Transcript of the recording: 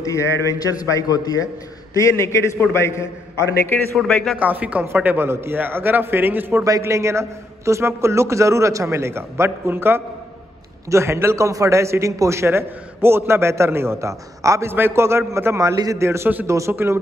होती है, adventures bike होती है। तो ये naked sport bike है और naked sport bike ना काफ़ी कंफर्टेबल होती है। अगर आप fairing sport bike लेंगे ना तो उसमें आपको लुक ज़रूर अच्छा मिलेगा, बट उनका जो हैंडल कंफर्ट है, सीटिंग पोस्चर है, वो उतना बेहतर नहीं होता। आप इस बाइक को अगर मतलब मान लीजिए 150 से 200 किलोमीटर।